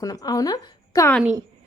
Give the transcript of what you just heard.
అవునా? కానీ.